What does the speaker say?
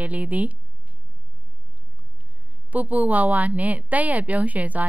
လေသည်။ပူပူဝါဝါနှင့် သက်ရက်ပြုံးရွှင်စွာ။